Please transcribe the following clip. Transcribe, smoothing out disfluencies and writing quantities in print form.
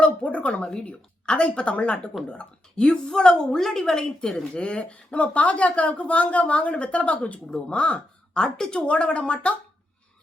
போட்டிருக்கோம் நம்ம வீடியோ. அதை இப்ப தமிழ்நாட்டுக்கு கொண்டு வரோம். இவ்வளவு உள்ளடி வேலையும் தெரிஞ்சு நம்ம பாஜகவுக்கு வாங்க வாங்கன்னு வெத்தலை பாக்கு வச்சு கூப்பிடுவோமா? அடிச்சு ஓட விட மாட்டோம்.